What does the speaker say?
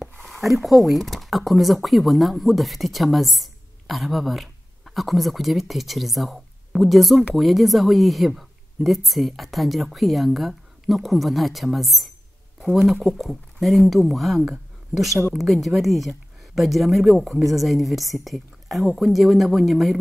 Ariko we akomeza kwibona nk'udafite icyo amaze, arababara, akomeza kujya abitekerezaho kugeza ubwo yageze aho yiheba, ndetse atangira kwiyanga no kumva ntacyo amaze. Kubona koko nari ndi umuhanga, ndusha ubwenge bariya bagira amahirwe yo gukomeza za université, ariko ko njyewe nabonye amahirwe.